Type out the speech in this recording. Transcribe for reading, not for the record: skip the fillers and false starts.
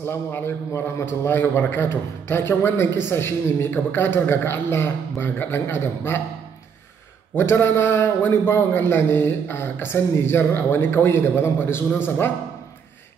Assalamu alaikum wa rahmatullahi wa barakatuh. Taken wannan kisa shine miƙa buƙatar ga Allah ba ga ɗan adam ba. Wata rana wani bawan Allah ne a ƙasar Nijar, a wani ƙauye da ba zan faɗi sunansa ba.